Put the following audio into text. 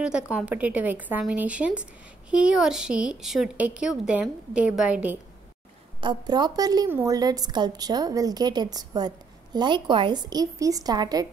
To the competitive examinations, he or she should equip them day by day. A properly molded sculpture will get its worth. Likewise, if we started